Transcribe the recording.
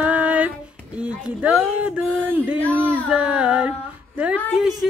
İyi ki doğdun Deniz Alp. 4 yaşın.